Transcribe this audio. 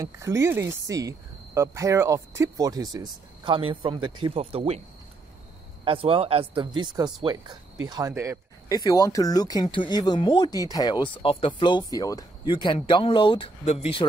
Clearly see a pair of tip vortices coming from the tip of the wing, as well as the viscous wake behind the airplane. If you want to look into even more details of the flow field, you can download the visual.